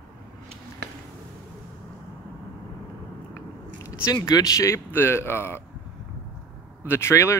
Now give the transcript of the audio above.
It's in good shape. The trailer.